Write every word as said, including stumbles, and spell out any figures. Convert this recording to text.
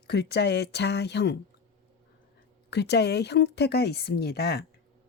글자의 자형, 글자의 형태가 있습니다.